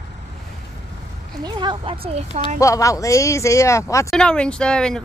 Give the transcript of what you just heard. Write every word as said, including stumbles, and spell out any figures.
I need help actually find. What about these here? What's an orange there in the